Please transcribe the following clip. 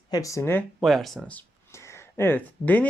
Hepsini boyarsınız. Evet. Deniz.